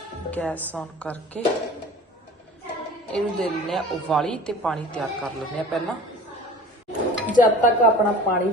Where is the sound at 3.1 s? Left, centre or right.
Centre.